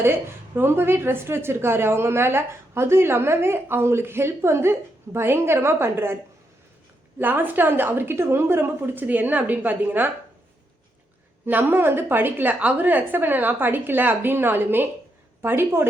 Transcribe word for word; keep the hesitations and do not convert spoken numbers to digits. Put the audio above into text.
ரொம்பவே ட்ரஸ்ட் வச்சுருக்காரு அவங்க மேலே. அதுவும் இல்லாமல் அவங்களுக்கு ஹெல்ப் வந்து பயங்கரமாக பண்ணுறாரு. லாஸ்ட்டாக அந்த அவர்கிட்ட ரொம்ப ரொம்ப பிடிச்சது என்ன அப்படின்னு பார்த்தீங்கன்னா, நம்ம வந்து படிக்கல, அவர் அக்செப்ட் பண்ண நான் படிக்கல அப்படின்னாலுமே படிப்போட.